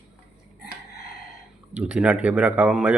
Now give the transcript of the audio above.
દૂધીના ઢેબરા ખાવામાં મજા.